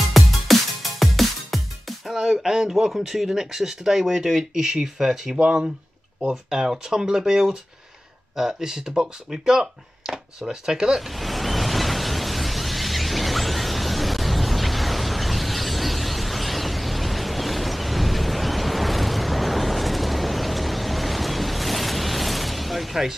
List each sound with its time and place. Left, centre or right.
0.1 s music: centre
2.4 s speech: centre
5.4 s speech: right
11.0 s a sound: centre